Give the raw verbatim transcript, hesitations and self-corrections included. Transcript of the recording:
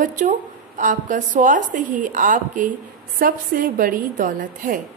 बच्चों, आपका स्वास्थ्य ही आपकी सबसे बड़ी दौलत है।